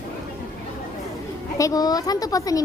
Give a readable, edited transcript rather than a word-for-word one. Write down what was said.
대구 찬투버스님.